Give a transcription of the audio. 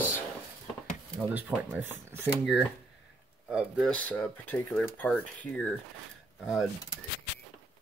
I'll just point my finger of this particular part here.